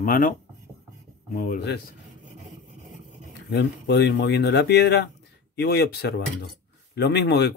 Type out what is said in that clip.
Mano, muevo los dedos. Puedo ir moviendo la piedra y voy observando. Lo mismo que